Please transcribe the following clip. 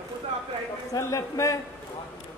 Sir left में।